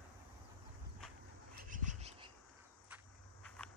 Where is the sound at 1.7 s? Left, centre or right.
Right.